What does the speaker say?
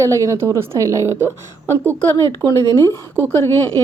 ಎಲ್ಲ ಏನೂ ತೋರಿಸ್ತಾ ಇಲ್ಲ ಇವತ್ತು. ಒಂದು ಕುಕ್ಕರ್ನ ಇಟ್ಕೊಂಡಿದ್ದೀನಿ. ಕುಕ್ಕರ್ಗೆ.